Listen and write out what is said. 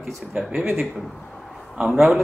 কিছু দেয়। ভেবে দেখুন, আমরা হলে।